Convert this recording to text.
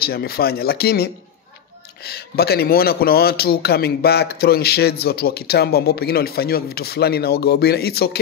Amefanya, lakini mpaka nimeona kuna watu coming back throwing shades, watu wa kitambo ambao pengine walifanyiwa vitu fulani na Oga Obinna. It's okay.